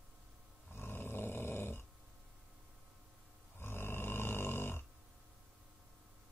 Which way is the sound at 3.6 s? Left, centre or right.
Left.